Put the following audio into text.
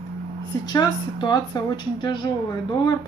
Сейчас ситуация очень тяжелая. Доллар.